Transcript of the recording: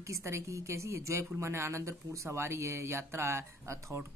किस तरह की, कैसी है, जॉयफुल माने आनंदपूर्ण सवारी है, यात्रा है, थॉट।